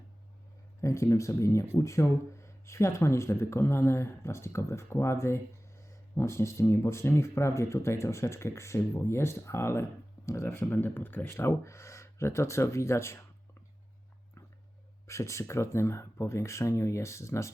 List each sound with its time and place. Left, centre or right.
0.8 s speech: left
15.0 s speech: left